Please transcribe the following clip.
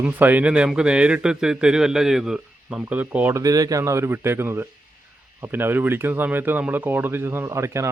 Fine നമുക്ക് നേരിട്ട് തരുവല്ല ചെയ്തത്, നമുക്കത് കോടതിയിലേക്കാണ് അവർ വിട്ടേക്കുന്നത്. പിന്നെ അവർ വിളിക്കുന്ന സമയത്ത് നമ്മൾ കോടതി ചെന്ന് അടയ്ക്കാനാണ്.